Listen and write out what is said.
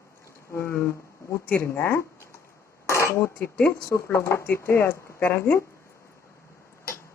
ஊற்றிருங்க. ஊற்றிட்டு சூப்பில் ஊற்றிட்டு அதுக்கு பிறகு.